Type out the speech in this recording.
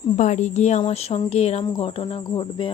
বাড়ি গিয়ে আমার সঙ্গে এরম ঘটনা ঘটবে।